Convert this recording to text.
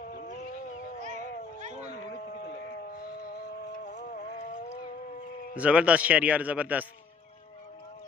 زبردست شہریار، زبردست۔